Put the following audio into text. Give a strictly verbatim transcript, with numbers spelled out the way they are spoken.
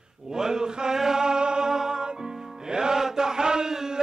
والخيال يتحلى.